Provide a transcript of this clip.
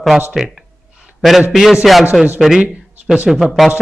Prostate, whereas PSA also is very specific for prostate.